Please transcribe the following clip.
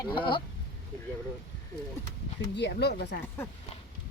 ขึ้นเหยียบโลด ขึ้นเหยียบโลดว่าซั่น